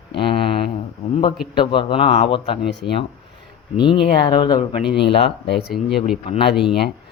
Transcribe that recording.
ரொம்ப கிட்ட போகிறதெல்லாம் ஆபத்தான விஷயம். நீங்கள் யாராவது அப்படி பண்ணியிருந்தீங்களா? தயவு செஞ்சு அப்படி பண்ணாதீங்க.